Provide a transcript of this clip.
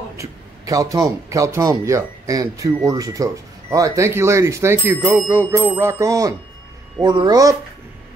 Khao tom, yeah, and 2 orders of toast. All right, thank you, ladies. Thank you. Go, go, go. Rock on. Order up.